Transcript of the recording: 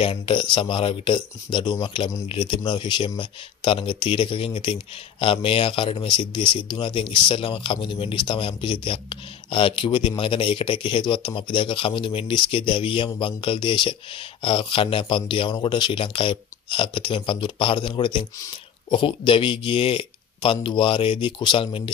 ක්‍රීඩකයන්ට සමහර විට දඩුවමක් ලැබෙන්න ඉඩ තිබුණා, විශේෂයෙන්ම තරඟ තීරකගෙන්. ඉතින් මේ ආකාරයට මේ සිද්ධිය සිද්ධ වුණා. ඉතින් ඉස්සෙල්ලාම කමින්දු මෙන්ඩිස් තමයි යම්කිසි දෙයක් කිව්වේ. ඉතින් මම හිතන්නේ ඒකට එක හේතුවක් තමයි අපි දැක්ක කමින්දු මෙන්ඩිස්ගේ දැවී යාම බංග්ලාදේශ කණ්ඩායම පන්දු යවනකොට ශ්‍රී ලංකාවේ ප්‍රථමයෙන් පන්දුවට පහර දෙනකොට ඉතින් ඔහු දැවී ගියේ පන්දු වාරයේදී කුසල් මෙන්ඩිස්.